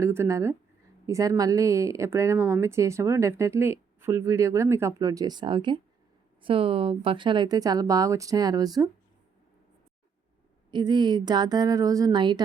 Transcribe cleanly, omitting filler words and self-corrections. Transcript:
అడుగుతున్నారు. ఈసారి మళ్ళీ ఎప్పుడైనా మా మమ్మీ చేసినప్పుడు definitely full video కూడా మీకు అప్లోడ్ చేస్తాను. ఓకే, సో భక్షాలు అయితే చాలా బాగా వచ్చినాయి ఆ రోజు. ఇది జాతర రోజు నైట్.